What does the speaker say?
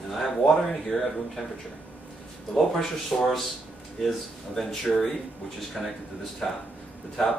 And I have water in here at room temperature. The low pressure source is a Venturi, which is connected to this tap. The tap